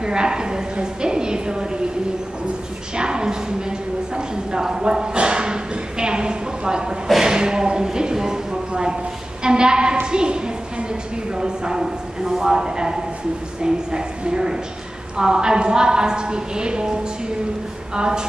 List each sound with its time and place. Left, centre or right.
0.0 s a woman's voice: centre
3.0 s a sound: right
13.6 s a woman's voice: right
17.9 s a woman's voice: right